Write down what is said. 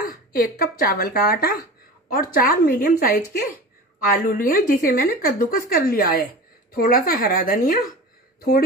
1 cup चावल का आटा और 4 मीडियम साइज के आलू लिए जिसे मैंने कद्दूकस कर लिया है। थोड़ा सा हरा धनिया, थोड़ी।